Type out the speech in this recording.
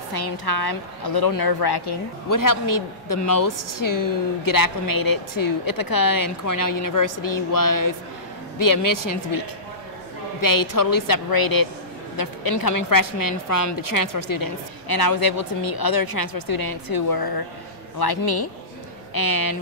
Same time, a little nerve-wracking. What helped me the most to get acclimated to Ithaca and Cornell University was the admissions week. They totally separated the incoming freshmen from the transfer students, and I was able to meet other transfer students who were like me, and